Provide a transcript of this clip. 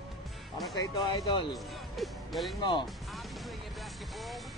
Para sa ito, idol. Galing mo.